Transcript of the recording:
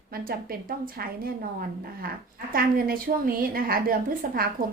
มันจำเป็นต้องใช้แน่นอนนะคะการเงินในช่วงนี้นะคะ เดือนพฤษภาคม